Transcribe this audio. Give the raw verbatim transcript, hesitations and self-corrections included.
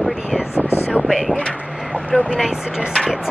Property is so big, but it'll be nice to just get